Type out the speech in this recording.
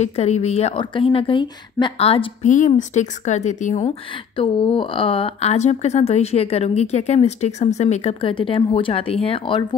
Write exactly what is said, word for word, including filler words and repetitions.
करी हुई है और कहीं ना कहीं मैं आज भी ये मिस्टेक्स कर देती हूँ। तो आज मैं आपके साथ वही शेयर करूँगी क्या क्या मिस्टेक्स हमसे मेकअप करते टाइम हो जाती हैं और वो।